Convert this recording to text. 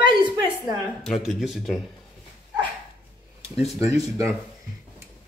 Where the space now? Okay, you sit down. You sit down. You sit down.